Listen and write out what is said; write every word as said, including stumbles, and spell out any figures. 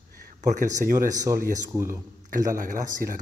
Porque el Señor es sol y escudo, Él da la gracia y la